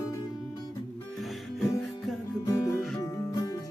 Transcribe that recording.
Эх, как бы дожить.